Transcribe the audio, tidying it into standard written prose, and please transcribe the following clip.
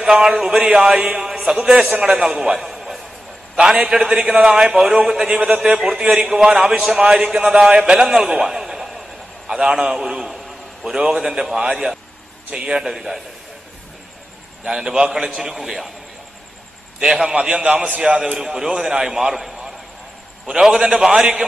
ഉപരിയായി സതുദ്ദേശങ്ങളെ നൽകുവാൻ, താൻ ഏറ്റെടുത്തിരിക്കുന്നതായ പൗരോഹിത്യ ജീവിതത്തെ പൂർത്തീകരിക്കുവാൻ ആവശ്യമായിരിക്കുന്നതായ ബലം നൽകുവാൻ, അതാണ് ഒരു പുരോഹിതന്റെ ഭാര്യ ചെയ്യേണ്ട ഒരു കാര്യം. ഞാൻ എന്റെ വാക്കുകളെ ചുരുക്കുകയാണ്. അദ്ദേഹം അധികം താമസിയാതെ ഒരു പുരോഹിതനായി മാറും. പുരോഹിതന്റെ ഭാര്യയ്ക്ക്.